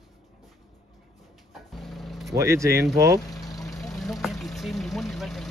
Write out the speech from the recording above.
What you doing, Bob? I'm fucking looking at the team, the money.